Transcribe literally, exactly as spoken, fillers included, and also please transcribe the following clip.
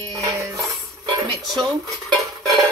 Is Mitchell.